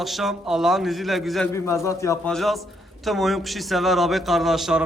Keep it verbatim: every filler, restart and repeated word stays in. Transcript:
Akşam Allah'ın izniyle güzel bir mezat yapacağız. Tüm oyun kuşu sever abi kardeşlerim.